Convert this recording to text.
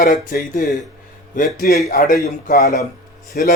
செய்து வெற்றியை அடையும் காலம். சில.